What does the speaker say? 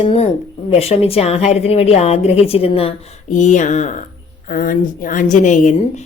വിഷമിച്ച് ആഹാരത്തിന് വേണ്ടി ആഗ്രഹിച്ചിരുന്ന ഈ ആഞ്ജനേയൻ.